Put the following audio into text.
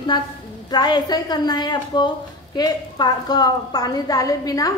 इतना ट्राई ऐसा ही करना है आपको कि पानी डाले बिना।